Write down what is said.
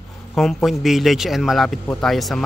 Home Point Village and malapit po tayo sa